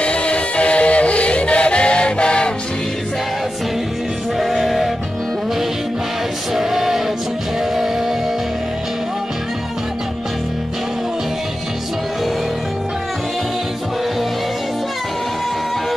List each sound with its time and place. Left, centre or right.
0.0 s music: left
4.4 s music: centre
6.5 s a sound: centre